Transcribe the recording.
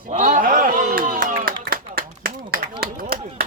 아.